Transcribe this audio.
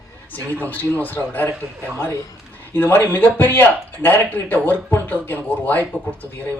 சிங்கீதம் ஸ்ரீனிவாசராவ் டைரக்டர்கிட்ட மாதிரி இந்த மாதிரி மிகப்பெரிய டைரக்டர்கிட்ட ஒர்க் பண்ணுறதுக்கு எனக்கு ஒரு வாய்ப்பு கொடுத்தது இறைவன்.